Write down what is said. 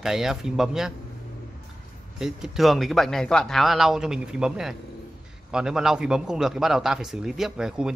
Cái phím bấm nhá. Cái thường thì cái bệnh này các bạn tháo ra lau cho mình cái phím bấm này này. Còn nếu mà lau phím bấm không được thì bắt đầu ta phải xử lý tiếp về khu bên.